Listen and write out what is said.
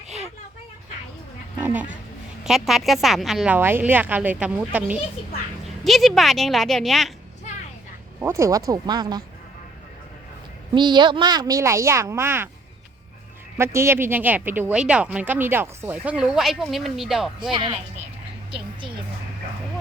เราก็ยังขายอยู่นะคะ นั่นแหละแคททัสก็3 อัน 100เลือกเอาเลยตะมุตะมิ 20 บาท 20 บาทเองเหรอเดี๋ยวนี้ ใช่จ้ะ โอ้ถือว่าถูกมากนะ มีเยอะมากมีหลายอย่างมาก เมื่อกี้ยายพินยังแอบไปดูไอ้ดอกมันก็มีดอกสวยเพิ่งรู้ว่าไอ้พวกนี้มันมีดอกด้วยนะเนี่ย ใช่เนี่ยเก่งจีน โอ้